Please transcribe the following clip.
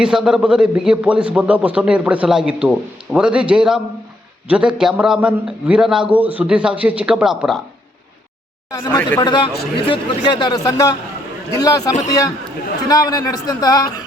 ಈ ಸಂದರ್ಭದಲ್ಲಿ ಬಿಗಿ ಪೊಲೀಸ್ ಬಂದೋಬಸ್ತನ್ನು ಏರ್ಪಡಿಸಲಾಗಿತ್ತು. ವರದಿ ಜಯರಾಮ್ ಜೊತೆ ಕ್ಯಾಮರಾಮನ್ ವೀರನಾಗು, ಸುದ್ದಿಸಾಕ್ಷಿ, ಚಿಕ್ಕಬಳ್ಳಾಪುರ. ಅನುಮತಿ ಪಡೆದ ವಿದ್ಯುತ್ ಗುತ್ತಿಗೆದಾರರ ಸಂಘ ಜಿಲ್ಲಾ ಸಮಿತಿಯ ಚುನಾವಣೆ ನಡೆಸಿದಂತಹ.